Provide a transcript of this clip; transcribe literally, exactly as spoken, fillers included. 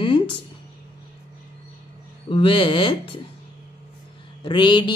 With radius.